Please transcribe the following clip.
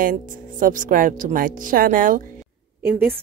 Subscribe to my channel. In this